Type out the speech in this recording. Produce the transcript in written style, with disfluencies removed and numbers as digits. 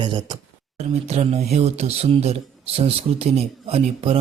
जातं. तर मित्रांनो, हे होतं सुंदर संस्कृतीने आणि.